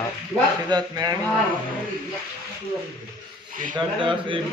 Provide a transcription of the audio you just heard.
Siddharth Merani. Siddharth Das.